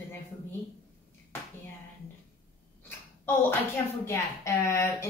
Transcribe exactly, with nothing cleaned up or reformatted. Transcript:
Been there for me. And oh, I can't forget, uh,